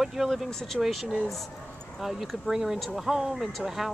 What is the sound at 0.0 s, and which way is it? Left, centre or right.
Speech, centre.